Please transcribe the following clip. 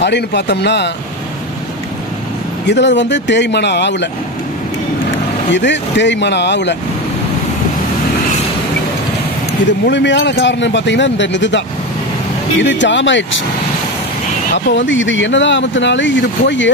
அப்படின்னு பார்த்தோம்னா இதில் வந்து தேய்மானம் ஆகலை, இது தேய்மானம் ஆகலை. இது முழுமையான காரணம் பார்த்தீங்கன்னா இந்த இதுதான், இது ஜாம் ஆயிடுச்சு. அப்போ வந்து இது என்னதான் அமுத்தினாலும் இது போய்.